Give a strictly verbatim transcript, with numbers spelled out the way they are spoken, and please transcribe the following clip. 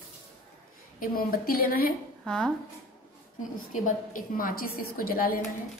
एक मोमबत्ती लेना है। हाँ। उसके बाद एक माचिस इसको जला लेना है।